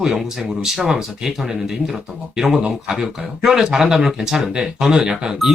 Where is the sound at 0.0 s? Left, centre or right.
Centre.